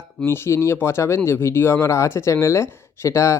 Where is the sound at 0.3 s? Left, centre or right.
Left.